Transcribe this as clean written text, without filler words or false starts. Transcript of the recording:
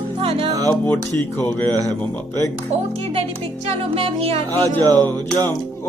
था ना? अब वो ठीक हो गया है मम्मा pig. Okay daddy pig, चलो मैं भी आती आ हूँ। जाओ, जंप।